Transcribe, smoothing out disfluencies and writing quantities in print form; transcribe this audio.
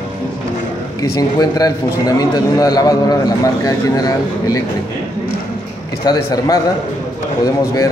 Que se encuentra el funcionamiento de una lavadora de la marca General Electric, que está desarmada. Podemos ver.